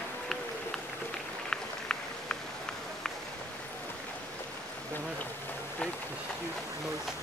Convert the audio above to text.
Don't have a big to shoot most.